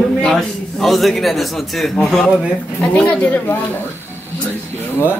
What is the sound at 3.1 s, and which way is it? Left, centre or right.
Speech, left.